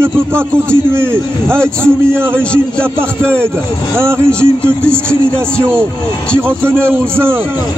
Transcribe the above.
Ne peut pas continuer à être soumis à un régime d'apartheid, à un régime de discrimination qui reconnaît aux uns.